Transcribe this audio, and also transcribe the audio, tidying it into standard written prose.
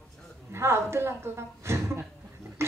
நான் அப்துல் அங்கிள் தான்.